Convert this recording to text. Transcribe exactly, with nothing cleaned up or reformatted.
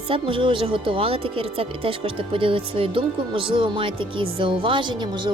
Рецепт, можливо, вже готували такий рецепт і теж хочете поділитися свою думку, можливо, маєте якісь зауваження, можливо,